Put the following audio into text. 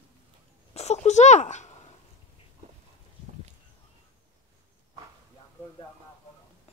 The fuck was that?